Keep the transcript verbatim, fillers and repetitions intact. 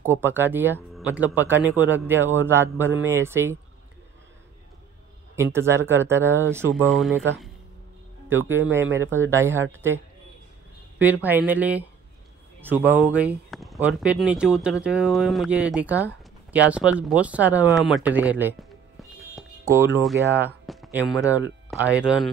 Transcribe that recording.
को पका दिया, मतलब पकाने को रख दिया और रात भर में ऐसे ही इंतज़ार करता रहा सुबह होने का, क्योंकि मैं मेरे पास ढाई हार्ट थे। फिर फाइनली सुबह हो गई और फिर नीचे उतरते हुए मुझे दिखा कि आसपास बहुत सारा मटेरियल है, कोल हो गया, एमरल्ड, आयरन।